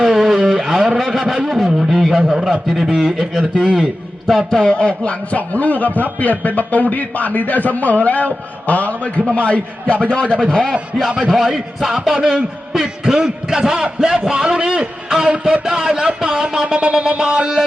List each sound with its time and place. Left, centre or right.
0.0 s a sound: centre
1.5 s a man's voice: centre
4.6 s a man's voice: centre